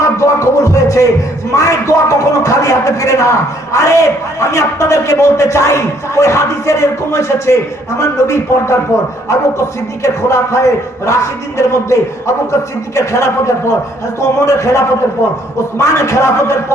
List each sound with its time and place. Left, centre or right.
0.0 s speech: left